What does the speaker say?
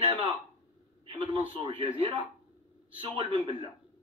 أحمد منصور الجزيرة سول بن بله.